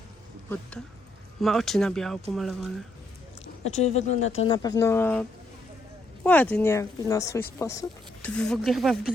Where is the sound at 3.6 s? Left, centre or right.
Left.